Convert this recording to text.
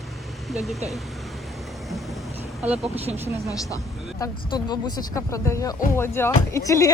Для дітей. Але поки що нічого не знайшла. Так, тут бабусечка продає одяг і.